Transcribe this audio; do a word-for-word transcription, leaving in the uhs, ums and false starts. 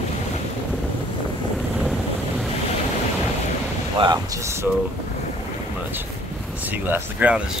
Wow, just so much sea glass. The ground is